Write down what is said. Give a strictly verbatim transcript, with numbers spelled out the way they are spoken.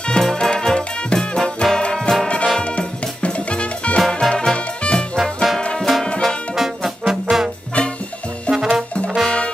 (no speech)